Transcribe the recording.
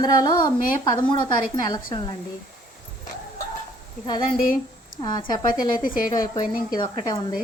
ఆంధ్రాలో మే 13వ తారీఖున ఎలక్షన్లు అండి. ఇక అదండి, చపాతీలు అయితే చేయడం అయిపోయింది. ఇంక ఇది ఒక్కటే ఉంది.